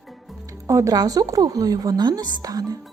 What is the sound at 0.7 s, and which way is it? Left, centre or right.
A woman's voice, right.